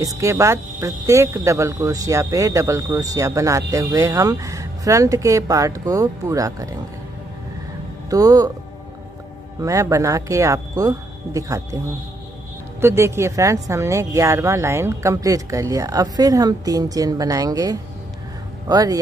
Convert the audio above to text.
इसके बाद प्रत्येक डबल क्रोशिया पे डबल क्रोशिया बनाते हुए हम फ्रंट के पार्ट को पूरा करेंगे। तो मैं बना के आपको दिखाती हूँ। तो देखिए फ्रेंड्स, हमने 11वां लाइन कंप्लीट कर लिया। अब फिर हम 3 चेन बनाएंगे और।